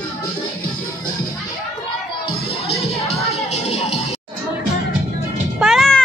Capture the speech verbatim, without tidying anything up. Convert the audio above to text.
पळा.